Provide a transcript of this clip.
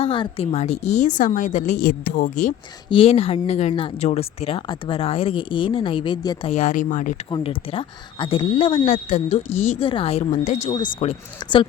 ಆರತಿ ಮಾಡಿ. ಈ ಸಮಯದಲ್ಲಿ ಎದ್ದು ಹೋಗಿ ಏನು ಹಣ್ಣುಗಳನ್ನ ಜೋಡಿಸ್ತೀರಾ ಅಥವಾ ರಾಯರಿಗೆ ಏನು ನೈವೇದ್ಯ ತಯಾರಿ ಮಾಡಿಟ್ಕೊಂಡಿರ್ತೀರ ಅದೆಲ್ಲವನ್ನು ತಂದು ಈಗ ರಾಯರ ಮುಂದೆ ಜೋಡಿಸ್ಕೊಳ್ಳಿ. ಸ್ವಲ್ಪ.